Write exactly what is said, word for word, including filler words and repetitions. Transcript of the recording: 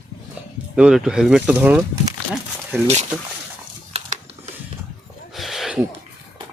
এবার একটু হেলমেটটা ধরো না, হেলমেটটা।